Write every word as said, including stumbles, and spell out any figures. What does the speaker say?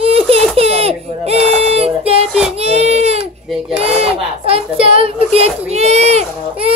Dek, jag går. I'm sorry.